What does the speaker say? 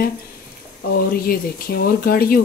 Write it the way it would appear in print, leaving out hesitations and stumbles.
और ये देखें और गाढ़ी।